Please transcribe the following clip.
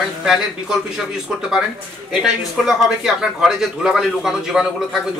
ফ্যানের বিকল্প হিসেবে ইউজ করতে পারেন। এটা ইউজ করলে হবে কি, আপনার ঘরে যে ধুলাবালি লুকানো জীবাণুগুলো থাকবে।